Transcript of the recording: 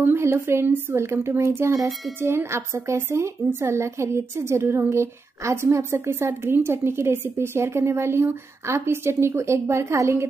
Hello friends, welcome to my Zahra's kitchen. आप सब कैसे हैं? इंशाअल्लाह खैरियत से जरूर होंगे। आज मैं आप सबके साथ ग्रीन चटनी की रेसिपी शेयर करने वाली हूँ। आप इस चटनी को एक बार खा लेंगे।